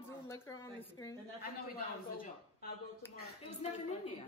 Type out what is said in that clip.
Do liquor on the screen. I know we don't. It was a joke. I'll go tomorrow. There was nothing in there.